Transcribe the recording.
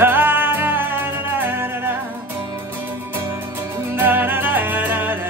Da, da, da, da, da. Da, da, da, da.